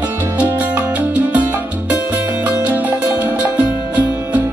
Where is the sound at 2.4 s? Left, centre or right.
Right.